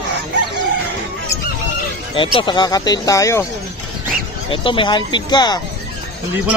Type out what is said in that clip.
Eto, sa kakatail tayo. Eto, may handfeed ka. 1,000.